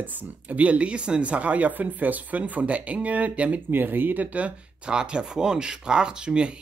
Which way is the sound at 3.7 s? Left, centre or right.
Right.